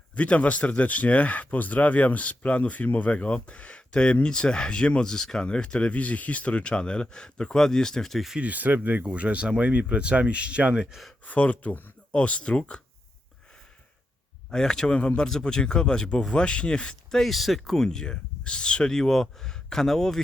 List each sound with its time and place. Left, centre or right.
0.2 s speech: left; by 8.2 s centre
8.4 s speech: right
11.3 s speech: left
14.5 s speech: centre
17.2 s speech: centre
17.8 s speech: centre